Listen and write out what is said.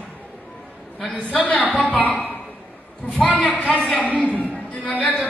Na niseme ya kwamba kufanya kazi ya Mungu inaleta.